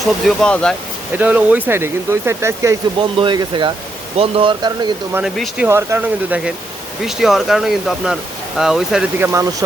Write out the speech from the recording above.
সবজিও পাওয়া যায়। এটা হলো ওই সাইডে, কিন্তু ওই সাইডটা আজকে একটু বন্ধ হয়ে গেছে গা। বন্ধ হওয়ার কারণে কিন্তু, মানে বৃষ্টি হওয়ার কারণে কিন্তু দেখেন, বৃষ্টি হওয়ার কারণে কিন্তু আপনার ওই সাইডের থেকে মানুষ।